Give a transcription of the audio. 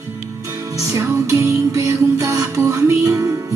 Se alguém perguntar por mim.